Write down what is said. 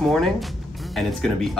Morning, and it's gonna be